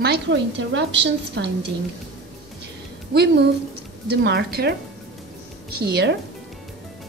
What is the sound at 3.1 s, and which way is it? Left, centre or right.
A woman's voice, right.